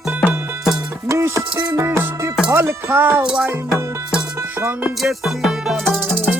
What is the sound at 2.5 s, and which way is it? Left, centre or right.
Speech, right.